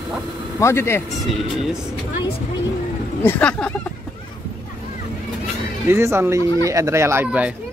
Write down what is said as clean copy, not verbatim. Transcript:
Mawjud eh? Sis. Ice cream. This is only at Real I buy.